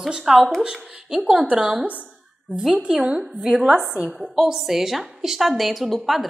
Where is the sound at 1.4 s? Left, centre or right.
Right.